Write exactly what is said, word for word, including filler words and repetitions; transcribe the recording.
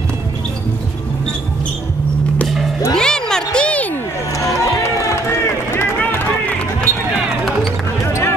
¡Bien, Martín!